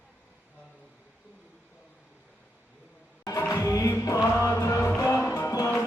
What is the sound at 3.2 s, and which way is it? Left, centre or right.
Music, left.